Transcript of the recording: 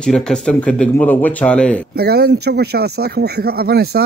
Jira kastamka degmada Wajaale. Magaalada Togwajaale saaka waxay ka cabanaysaa.